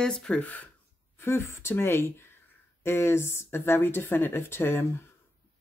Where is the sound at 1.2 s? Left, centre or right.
Left.